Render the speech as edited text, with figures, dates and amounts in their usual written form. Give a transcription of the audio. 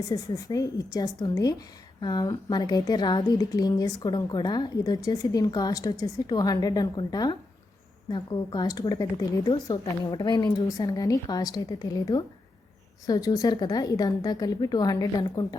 వేసేసేస్తే ఇచ్చేస్తుంది. మనకైతే రాదు ఇది క్లీన్ చేసుకోవడం కూడా. ఇది వచ్చేసి దీని కాస్ట్ వచ్చేసి 200 అనుకుంటా. నాకు కాస్ట్ కూడా పెద్ద తెలీదు. సో తను ఇవ్వటమే నేను చూశాను కానీ కాస్ట్ అయితే తెలీదు. సో చూసారు కదా, ఇదంతా కలిపి 200 అనుకుంటా.